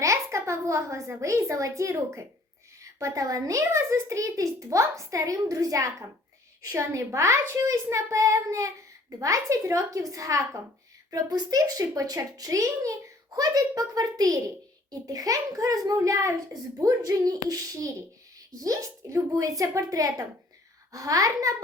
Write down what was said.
Гумореска Павло Глазовий "Золоті руки". Поталанило зустрітись двом старим друзякам, що не бачились, напевне, 20 років з гаком. Пропустивши по чарчині, ходять по квартирі і тихенько розмовляють, збуджені і щирі. Гість любується портретом. Гарна.